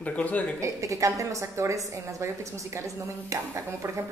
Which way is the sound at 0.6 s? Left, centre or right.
Right.